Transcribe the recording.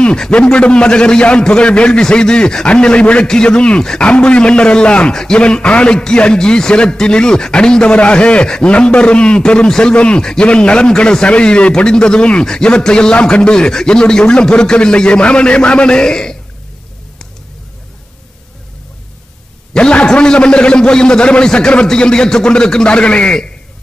வெம்பிடும் மதகரியான் புகழ் வேள்வி செய்து அந்நிலை முழக்கியதும் அம்புவி மன்னரெல்லாம் இவன் ஆணைக்கு அஞ்சி சிரத்தினில் அணிந்தவராக நம்பரும் பெரும் செல்வம் இவன் நலம் கடல் சபையிலே பொடிந்ததும் இவற்றையெல்லாம் கண்டு என்னுடைய உள்ளம் பொறுக்கவில்லையே மாமனே மாமனே. எல்லா குறுநில மன்னர்களும் போய் இந்த தருமனை சக்கரவர்த்தி என்று ஏற்றுக்கொண்டிருக்கின்றார்களே.